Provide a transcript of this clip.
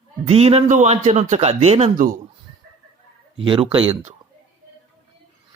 దీనందు వాంఛనుంచక దేనందు? ఎరుక ఎందు.